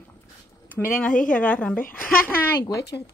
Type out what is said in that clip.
Miren, así se agarran, ¿ves? Ay, güecho.